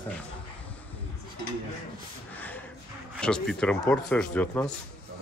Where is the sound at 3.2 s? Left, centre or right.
Centre.